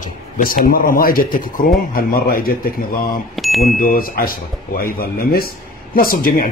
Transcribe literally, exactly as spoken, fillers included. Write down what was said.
بس هالمرة ما اجتك كروم، هالمرة اجتك نظام ويندوز عشرة، وأيضا لمس. نصب جميع.